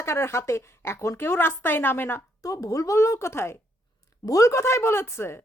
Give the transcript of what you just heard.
হাতে, এখন কেউ রাস্তায় নামে না। তো ভুল বললো কোথায়? ভুল কোথায় বলেছে?